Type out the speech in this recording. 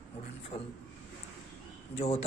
उड़न फल जो होता।